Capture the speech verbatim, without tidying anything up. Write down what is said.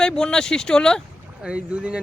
এই বন্যা সৃষ্টি হলো? এই দুদিনের।